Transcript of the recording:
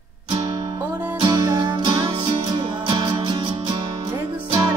俺の魂は根腐れ。